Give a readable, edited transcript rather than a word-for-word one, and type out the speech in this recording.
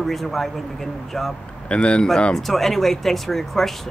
Reason why I wouldn't be getting the job. And then, so anyway, thanks for your question.